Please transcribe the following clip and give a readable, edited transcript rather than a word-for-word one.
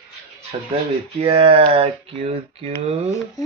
ଛଦବେତିଆ, Q Q.